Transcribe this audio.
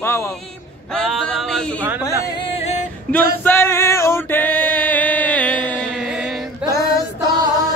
वाह वाह वाह वाह, सुभान अल्लाह। जो सर उठे।